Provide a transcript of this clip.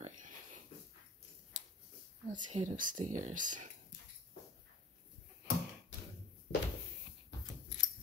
Let's head upstairs.